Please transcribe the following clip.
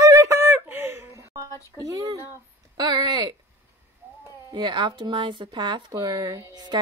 Skyward Harp! Much could be enough. Alright. Yeah, optimize the path for